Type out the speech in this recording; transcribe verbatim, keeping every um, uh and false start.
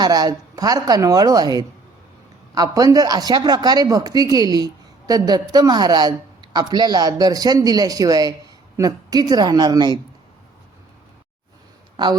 महाराज फार कनवाळू आहेत. आपण जर अशा प्रकारे भक्ती केली तर दत्त महाराज आपल्याला दर्शन दिल्याशिवाय नक्कीच राहणार नाहीत.